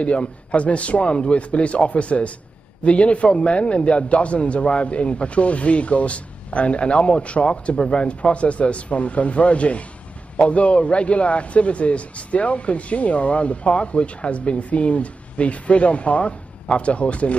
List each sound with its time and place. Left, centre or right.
0.0 s a man's voice: left